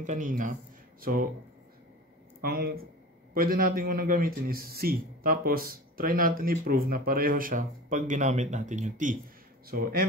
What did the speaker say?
Kanina. So, ang pwede natin unang gamitin is C. Tapos, try natin i-prove na pareho siya pag ginamit natin yung T. So, M.